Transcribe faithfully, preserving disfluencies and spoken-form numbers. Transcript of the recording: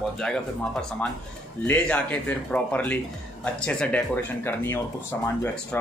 पहुंच जाएगा। फिर वहाँ पर सामान ले जाके फिर प्रॉपरली अच्छे से डेकोरेशन करनी है और कुछ सामान जो एक्स्ट्रा।